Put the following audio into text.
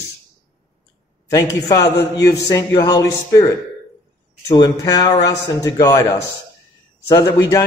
Thank you, Father, that you have sent your Holy Spirit to empower us and to guide us so that we don't